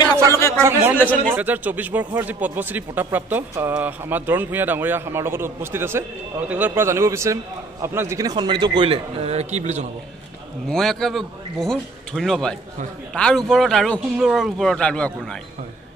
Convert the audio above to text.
সকলোকে। 2024 বৰ্ষৰ যি পদ্মশ্ৰী বঁটাপ্ৰাপ্ত আমাৰ দ্ৰোণ ভূঞা ডাঙৰীয়া আমাৰ লগত উপস্থিত আছে আৰু তেখেতৰ পৰা জানিব বিচাৰিম, আপোনাক যিখিনি সন্মানিত কৰিলে কি বুলি জনাব? মই একেবাৰে বহুত ধন্যবাদ। তাৰ ওপৰত আৰু সুন্দৰৰ ওপৰত আৰু একো নাই।